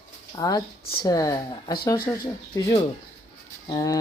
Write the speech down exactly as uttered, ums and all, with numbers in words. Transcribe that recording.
আচ্ছা, আসো আসো আসো পিসু। হ্যাঁ।